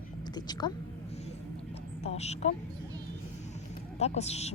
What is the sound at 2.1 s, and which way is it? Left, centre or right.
Speech, centre.